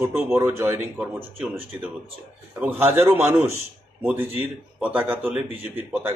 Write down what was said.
ছোট বড় জয়েনিং কর্মসূচি অনুষ্ঠিত হচ্ছে এবং হাজারো মানুষ মোদিজির পতাকা তোলে, বিজেপির পতাকা।